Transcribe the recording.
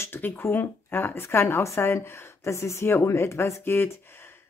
Verstrickung. Ja, es kann auch sein, dass es hier um etwas geht.